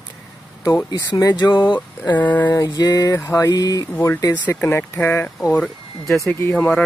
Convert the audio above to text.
तो इसमें जो ये हाई वोल्टेज से कनेक्ट है और जैसे कि हमारा